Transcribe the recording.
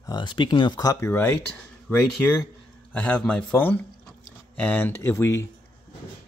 Speaking of copyright, right here I have my phone, and if we